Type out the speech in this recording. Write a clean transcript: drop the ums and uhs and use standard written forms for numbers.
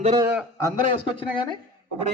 అందరూ వేసుకొచ్చినా కానీ ఇప్పుడు.